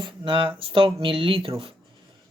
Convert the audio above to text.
na 100 ml.